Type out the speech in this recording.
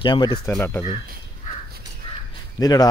ഇരിക്കാൻ പറ്റിയ സ്ഥലമാട്ടത്. ഇതിലടാ.